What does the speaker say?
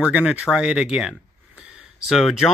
We're going to try it again. So John.